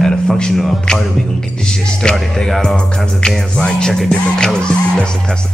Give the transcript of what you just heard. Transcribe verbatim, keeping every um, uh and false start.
At a function or a party, we gon' get this shit started. They got all kinds of vans like checker different colors. If you listen past the